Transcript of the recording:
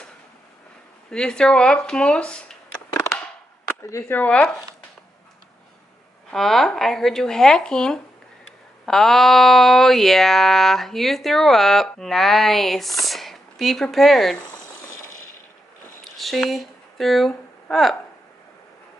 Did you throw up, Moose? Did you throw up? Huh? I heard you hacking. Oh, yeah. You threw up. Nice. Be prepared. She threw up.